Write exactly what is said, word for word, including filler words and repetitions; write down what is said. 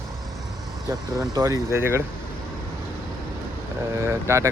Tractor आणि trolley त्याच्याकडं. अं, टाटा.